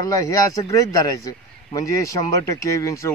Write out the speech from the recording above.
हे असं गृहीत धरायचं म्हणजे 100% विंचू.